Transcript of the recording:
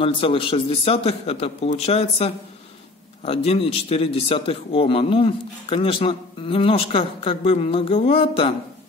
0,6, это получается 1,4 Ома. Ну, конечно, немножко как бы многовато.